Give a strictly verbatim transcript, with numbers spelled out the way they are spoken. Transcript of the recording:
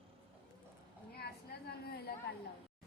मी असला जाणू ह्याला काल लावलं.